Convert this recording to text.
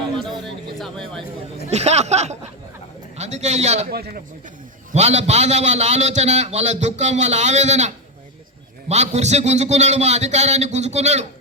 మనోహర్ రెడ్డికి సమయం అయిపోతుంది. అందుకే ఇవాళ వాళ్ళ బాధ, వాళ్ళ ఆలోచన, వాళ్ళ దుఃఖం, వాళ్ళ ఆవేదన, మా కుర్చీ గుంజుకున్నాడు, మా అధికారాన్ని గుంజుకున్నాడు.